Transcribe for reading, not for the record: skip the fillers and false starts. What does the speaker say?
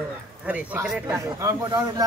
अरे सिगरेट का।